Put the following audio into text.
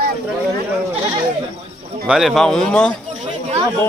Vai levar uma.